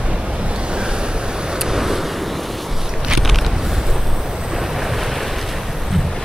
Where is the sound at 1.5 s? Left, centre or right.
Centre.